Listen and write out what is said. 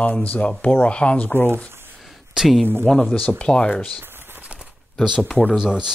Bora Hansgrohe team, one of the suppliers. The supporters are